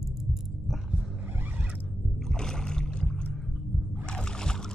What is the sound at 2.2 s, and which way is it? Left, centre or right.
Rowboat, centre.